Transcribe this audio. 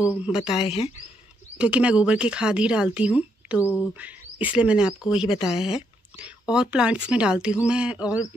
बताए हैं, क्योंकि मैं गोबर की खाद ही डालती हूँ तो इसलिए मैंने आपको वही बताया है। और प्लांट्स में डालती हूँ मैं, और।